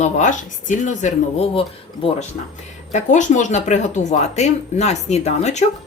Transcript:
Лаваш з цільнозернового борошна. Також можна приготувати на сніданочок.